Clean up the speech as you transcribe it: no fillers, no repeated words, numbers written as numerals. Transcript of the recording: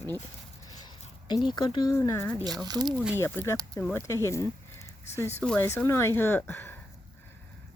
นี่ ไอ้นี่ก็ดื้อนะ เดี๋ยวดูเหลียบอีกแล้วพี่ว่าจะเห็น สวยๆสักหน่อยเถอะ